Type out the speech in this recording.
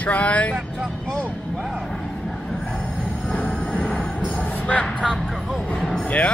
Try. Slap top. Oh, wow. Slap top Cajon. Yeah.